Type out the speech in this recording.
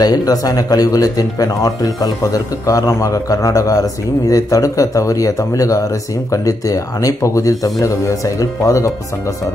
ரசாயன கழிவுகளை தென்பெண்ணை ஆற்றில் கலப்பதற்கு காரணமாக கர்நாடக அரசையும் இதை தடுக்க தவறிய தமிழக அரசையும் கண்டித்து அணை பகுதியில் தமிழக விவசாயிகள் பாதுகாப்பு சங்கம் சார்பில்.